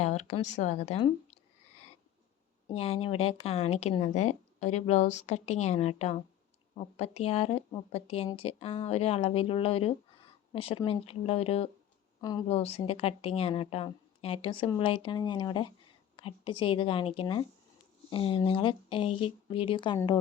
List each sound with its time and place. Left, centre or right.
0.0 s speech: left
2.7 s a woman's voice: left